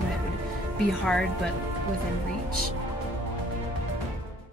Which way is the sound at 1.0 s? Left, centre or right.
Centre.